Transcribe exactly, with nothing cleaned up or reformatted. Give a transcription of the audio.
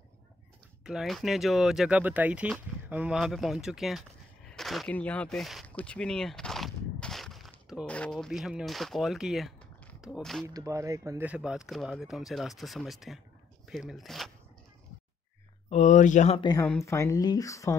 Client ने जो जगह बताई थी हम वहाँ पे पहुँच चुके हैं, लेकिन यहाँ पे कुछ भी नहीं है। तो अभी हमने उनको कॉल की है, तो अभी दोबारा एक बंदे से बात करवा के तो उनसे रास्ता समझते हैं, फिर मिलते हैं। और यहाँ पे हम फाइनली फार्म।